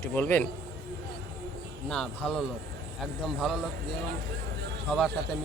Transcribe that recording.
একটু বলবেন? না, ভালো লোক, একদম ভালো লোক, যেরকম সবার সাথে।